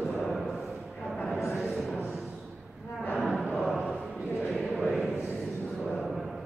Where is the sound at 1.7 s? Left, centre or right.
Centre.